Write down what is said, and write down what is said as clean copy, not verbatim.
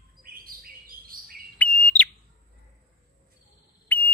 (no speech)